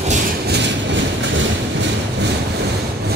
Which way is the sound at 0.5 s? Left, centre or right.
Right.